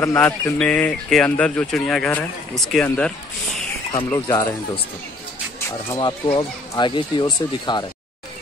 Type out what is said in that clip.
में के अंदर जो चिड़ियाघर है उसके अंदर हम लोग जा रहे हैं दोस्तों, और हम आपको अब आगे की ओर से दिखा रहे हैं।